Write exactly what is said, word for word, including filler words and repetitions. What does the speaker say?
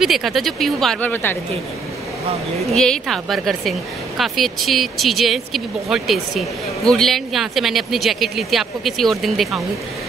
भी देखा था जो पीहू बार बार बता रहे थे। हाँ, यही यही था बर्गर सिंह। काफ़ी अच्छी चीज़ें हैं इसकी भी, बहुत टेस्टी। वुडलैंड, यहाँ से मैंने अपनी जैकेट ली थी, आपको किसी और दिन दिखाऊंगी।